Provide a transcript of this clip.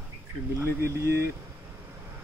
से मिलने के लिए।